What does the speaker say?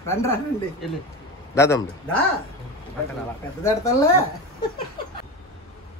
రండి రండి. దాదమ్మ దా పెద్ద పెడతాలే.